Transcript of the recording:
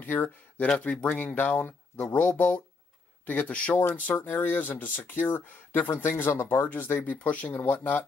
Here, they'd have to be bringing down the rowboat to get to shore in certain areas and to secure different things on the barges they'd be pushing and whatnot.